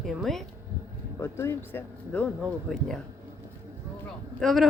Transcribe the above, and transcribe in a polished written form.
І ми готуємося до нового дня. Доброго.